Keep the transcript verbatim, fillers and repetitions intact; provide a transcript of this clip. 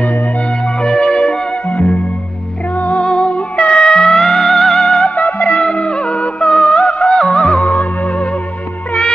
រងកាបំរុងកូន។